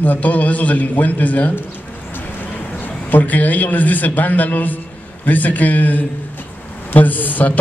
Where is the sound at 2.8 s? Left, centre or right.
Left.